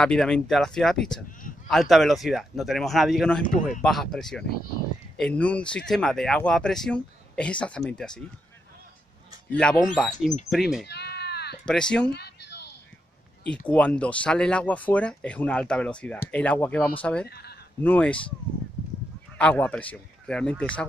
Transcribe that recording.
Rápidamente hacia la pista. Alta velocidad, no tenemos a nadie que nos empuje, bajas presiones. En un sistema de agua a presión es exactamente así. La bomba imprime presión y cuando sale el agua fuera es una alta velocidad. El agua que vamos a ver no es agua a presión, realmente es agua.